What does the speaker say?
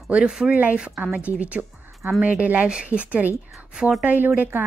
ഒരു full life അമ്മ ജീവിച്ചു. അമ്മയുടെ ലൈഫ് ഹിസ്റ്ററി ഫോട്ടോയിലൂടെ.